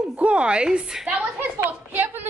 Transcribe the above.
Guys. That was his fault. He opened the